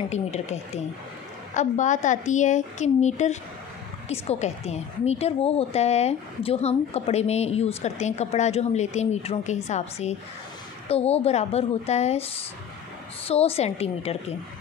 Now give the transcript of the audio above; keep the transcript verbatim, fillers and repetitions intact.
Centimetre कहते हैं। अब बात आती है कि मीटर किसको कहते हैं। मीटर वो होता है जो हम कपड़े में यूज़ करते हैं, कपड़ा जो हम लेते हैं मीटरों के हिसाब से, तो वो बराबर होता है सौ सेंटीमीटर के।